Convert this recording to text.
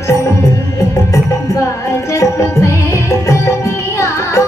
बाजत पैजनिया।